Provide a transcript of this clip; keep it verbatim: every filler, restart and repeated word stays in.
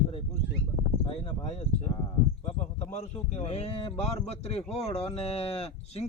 પૂછીએ, ભાઈના ભાઈ જ છે. બાપા, તમારું શું કહેવાનું? મેં બાર બત્રી હોળ અને સિંગ.